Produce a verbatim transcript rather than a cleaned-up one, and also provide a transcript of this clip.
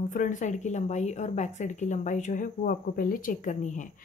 Front side की लंबाई और बैक साइड की लंबाई जो है वो आपको पहले चेक करनी है।